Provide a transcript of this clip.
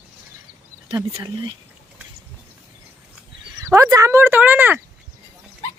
आता आम्ही चाललोय. ओ, जांभूळ तोडा ना.